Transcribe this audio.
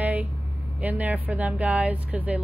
in there for them guys because they